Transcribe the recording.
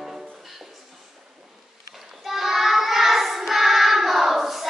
Táta s mámou.